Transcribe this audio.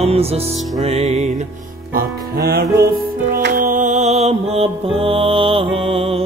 Comes a strain, a carol from above.